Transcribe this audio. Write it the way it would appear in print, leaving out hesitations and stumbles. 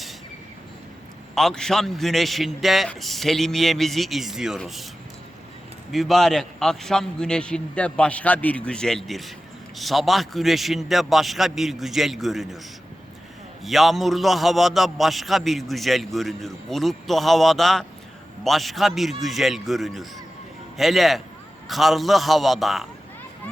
Akşam güneşinde Selimiye'mizi izliyoruz. Mübarek akşam güneşinde başka bir güzeldir. Sabah güneşinde başka bir güzel görünür. Yağmurlu havada başka bir güzel görünür. Bulutlu havada başka bir güzel görünür. Hele karlı havada.